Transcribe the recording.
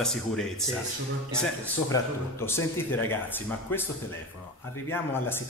Sicurezza. Sì, soprattutto. Sentite ragazzi, ma questo telefono, arriviamo alla situazione.